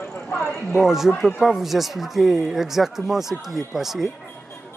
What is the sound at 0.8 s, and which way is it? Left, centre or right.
Speech, centre.